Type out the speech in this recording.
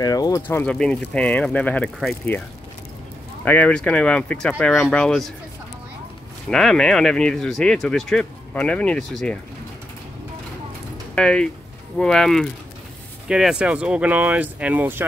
All the times I've been to Japan, I've never had a crepe here. Okay, we're just going to fix up our umbrellas. Nah, man, I never knew this was here till this trip. I never knew this was here. Okay, we'll get ourselves organised and we'll show